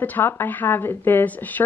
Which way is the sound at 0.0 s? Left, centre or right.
Left.